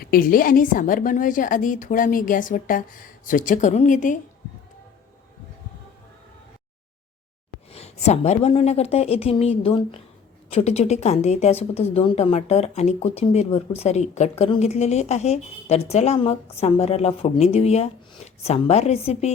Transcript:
इडली आणि सांबार बनवायच्या आधी थोडा मी गॅसवट्टा स्वच्छ करून घेते. सांबार बनवण्याकरता येथे मी दोन छोटे छोटे कांदे, त्यासोबतच दोन टमाटर आणि कोथिंबीर भरपूर सारी कट करून घेतलेली आहे. तर चला मग सांबाराला फोडणी देऊया. सांबार रेसिपी.